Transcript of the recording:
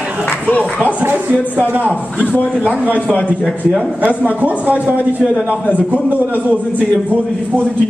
So, was heißt jetzt danach? Ich wollte langreichweitig erklären. Erstmal kurzreichweitig wäre, dann nach einer Sekunde oder so sind sie eben positiv, positiv.